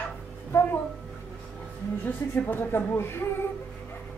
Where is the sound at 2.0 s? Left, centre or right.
Left.